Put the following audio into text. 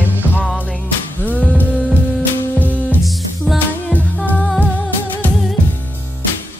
Calling. Birds flying high.